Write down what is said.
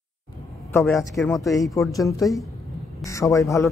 তবে আজকের মতো এই পর্যন্তই। সবাই ভালো।